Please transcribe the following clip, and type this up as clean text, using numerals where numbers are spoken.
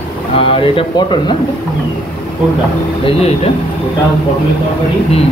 আর এটা পটল না? কোনটা? এই যে এটা, ওটাও পটলের তরকারি।